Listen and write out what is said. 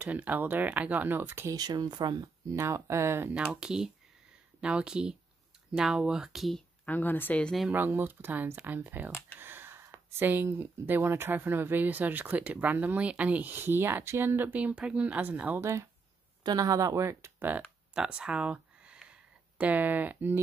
to an elder. I got a notification from Naoki. I'm gonna say his name wrong multiple times. I'm failed. Saying they want to try for another baby, so I just clicked it randomly, and he actually ended up being pregnant as an elder. Don't know how that worked, but that's how their new